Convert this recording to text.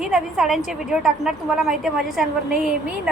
नवीन साड्यांचे व्हिडिओ टाकणार. तुम्हाला माहिती आहे, माझ्या चॅनलवर नेहमी.